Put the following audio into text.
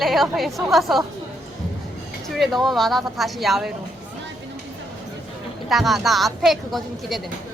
레어에 속아서 줄이 너무 많아서 다시 야외로. 이따가 나 앞에 그거 좀 기대돼.